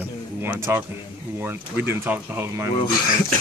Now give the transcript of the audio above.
We weren't talking. We didn't talk the whole night on defense.